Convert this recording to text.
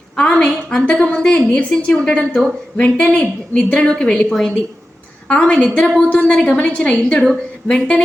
ఆమె అంతకుముందే నీరసించి ఉండడంతో వెంటనే నిద్రలోకి వెళ్ళిపోయింది. ఆమె నిద్రపోతుందని గమనించిన ఇంద్రుడు వెంటనే.